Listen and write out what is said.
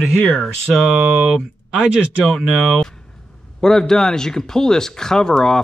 Here, so I just don't know. What I've done is you can pull this cover off.